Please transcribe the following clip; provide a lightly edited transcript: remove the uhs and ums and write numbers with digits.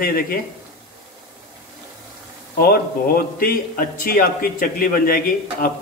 ये देखिए, और बहुत ही अच्छी आपकी चकली बन जाएगी।